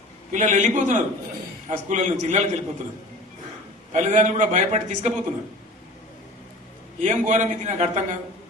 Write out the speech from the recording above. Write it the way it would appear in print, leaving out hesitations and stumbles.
పిల్లలు వెళ్ళిపోతున్నారు ఆ స్కూళ్ళ నుంచి, ఇళ్ళకి వెళ్ళిపోతున్నారు. తల్లిదండ్రులు కూడా భయపడి తీసుకుపోతున్నారు. ఏం ఘోరం ఇది, నాకు అర్థం కాదు.